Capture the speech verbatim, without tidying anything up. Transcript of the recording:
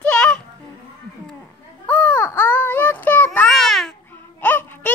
Oh, oh, lihat lihat. Eh,